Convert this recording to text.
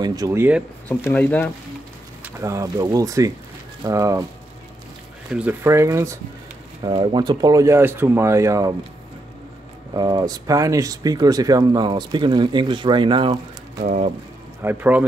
and Juliet, something like that. But we'll see. Here's the fragrance. I want to apologize to my Spanish speakers if I'm speaking in English right now. I promise.